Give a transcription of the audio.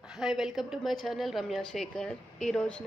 Hi, welcome to my channel Ramya Shekhar. ఈరోజు